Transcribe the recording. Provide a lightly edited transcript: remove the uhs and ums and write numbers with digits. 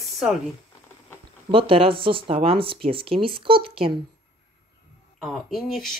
Soli. Bo teraz zostałam z pieskiem i z kotkiem. O, i niech się